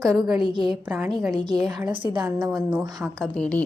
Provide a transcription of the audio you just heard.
ಕರುಗಳಿಗೆ, ಪ್ರಾಣಿಗಳಿಗೆ ಹಳಸಿದ ಅನ್ನವನ್ನು ಹಾಕಬೇಡಿ.